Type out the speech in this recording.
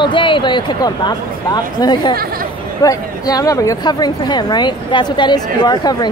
Day, but it kept going bop, bop. But now remember, you're covering for him, right? That's what that is. You are covering.